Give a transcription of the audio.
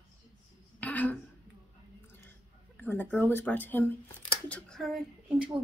And when the girl was brought to him, he took her into a